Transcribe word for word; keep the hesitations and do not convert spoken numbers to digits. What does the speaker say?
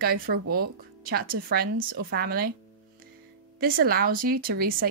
Go for a walk, chat to friends or family. This allows you to reset